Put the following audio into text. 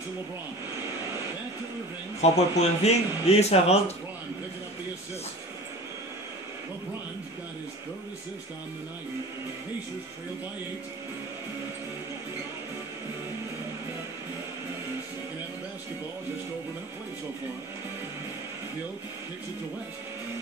3 points pour Irving et ça rentre. LeBron's got his third assist on the night. Pacers trail by 8. Second half of basketball, just over a minute played so far. Hill kicks it to West.